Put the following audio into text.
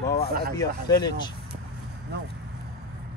أبيض ثلج.